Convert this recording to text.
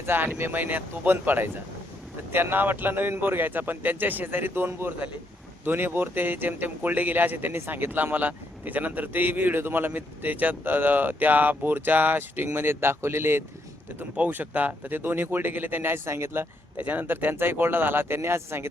आणि मे महिन्यात तो बंद पडायचा. तर त्यांना वाटलं नवीन बोर घ्यायचा, पण त्यांच्या शेजारी दोन बोर झाले. दोन्ही बोर ते जेमतेम कोरडे गेले असे त्यांनी सांगितलं आम्हाला. त्याच्यानंतर ते व्हिडिओ तुम्हाला मी त्याच्यात त्या बोरच्या शूटिंगमध्ये दाखवलेले आहेत, ते तुम्ही पाहू शकता. तर ते दोन्ही कोरडे गेले त्यांनी असं सांगितलं. त्याच्यानंतर त्यांचाही कोरडा झाला, त्यांनी असं सांगितलं.